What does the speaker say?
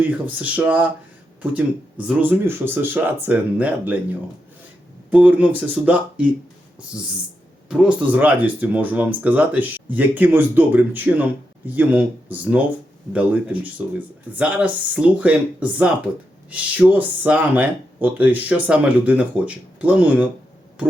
Виїхав в США, потім зрозумів, що США — це не для нього. Повернувся сюди і просто з радістю можу вам сказати, що якимось добрим чином йому знов дали тимчасовий захист. Зараз слухаємо запит, що саме людина хоче. Плануємо.